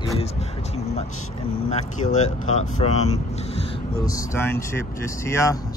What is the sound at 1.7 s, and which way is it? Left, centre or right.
Speech, left.